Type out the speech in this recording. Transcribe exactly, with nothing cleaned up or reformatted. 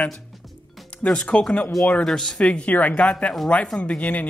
There's coconut water, there's fig here. I got that right from the beginning.